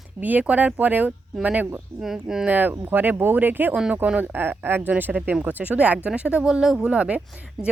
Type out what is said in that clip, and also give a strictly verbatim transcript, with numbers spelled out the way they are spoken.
বিয়ে করার পরেও মানে ঘরে বউ রেখে অন্য কোনো একজনের সাথে প্রেম করছে। শুধু একজনের সাথে বললেও ভুল হবে যে।